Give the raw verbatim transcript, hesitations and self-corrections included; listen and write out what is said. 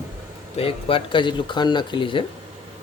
તો એક વાટકા જેટલું ખાંડ નાખેલી છે.